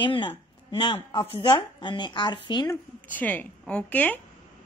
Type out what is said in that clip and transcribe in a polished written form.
તેમના નામ અફઝલ અને આરફીન છે. ઓકે.